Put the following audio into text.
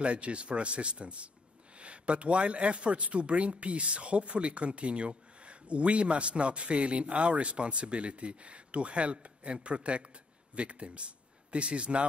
Pledges for assistance. But while efforts to bring peace hopefully continue, we must not fail in our responsibility to help and protect victims. This is now.